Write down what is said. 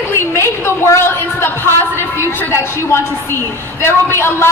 Make the world into the positive future that you want to see. There will be a lot.